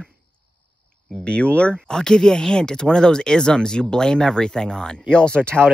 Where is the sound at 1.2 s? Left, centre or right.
Left.